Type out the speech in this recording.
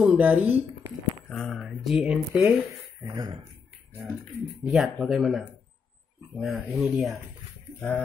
Dari JNT. Nah, lihat bagaimana. Nah, ini dia.